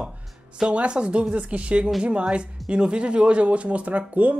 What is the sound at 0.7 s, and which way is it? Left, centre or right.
Speech, right.